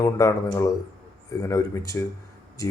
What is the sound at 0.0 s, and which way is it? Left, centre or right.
Speech, centre.